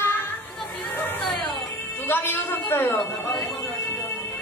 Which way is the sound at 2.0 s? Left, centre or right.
Left.